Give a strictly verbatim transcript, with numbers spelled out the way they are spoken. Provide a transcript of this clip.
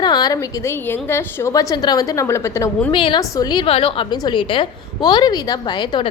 ஆரம்பிக்குது. எங்க சோபா சந்திரா வந்து நம்மளை பற்றின உண்மையெல்லாம் சொல்லிடுவாளோ அப்படின்னு சொல்லிட்டு ஒரு வித பயத்தோட.